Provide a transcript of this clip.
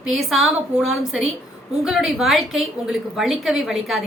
பேசாம போனாலும் சரி, உங்களுடைய வாழ்க்கை உங்களுக்கு வலிக்கவே வலிக்காது.